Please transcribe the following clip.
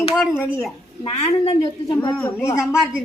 போடு வெளியே. நானும் தான் சொத்து சம்பாதிச்சேன். நீ சம்பாரிச்சு.